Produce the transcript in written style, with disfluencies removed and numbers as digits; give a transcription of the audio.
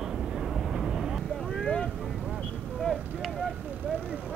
Hey, Jim, excellent, baby.